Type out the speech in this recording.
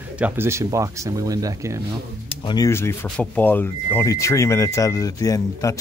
the opposition box, and we win that game, you know. Unusually for football, only 3 minutes added at the end. Not